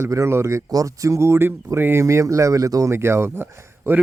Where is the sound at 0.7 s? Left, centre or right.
Right.